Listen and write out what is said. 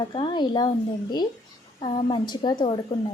ఇలా ఉందండి, మంచిగా తోడుకున్నాయి.